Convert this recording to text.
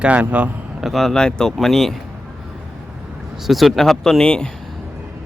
ก้านเขาแล้วก็ไล่ตกมานี่ สุดๆนะครับต้นนี้